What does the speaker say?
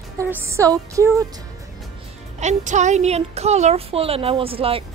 They're so cute and tiny and colorful, and I was like,